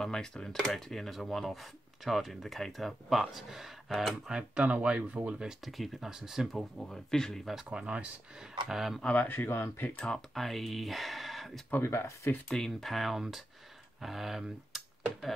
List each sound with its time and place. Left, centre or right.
0.0 s speech: centre
4.3 s speech: right
5.7 s speech: centre
6.0 s speech: centre
6.8 s speech: centre
7.7 s speech: right
8.6 s speech: centre
9.0 s speech: left
9.5 s speech: left
9.8 s speech: left
10.1 s speech: centre
11.8 s speech: left
12.4 s speech: centre
12.9 s speech: centre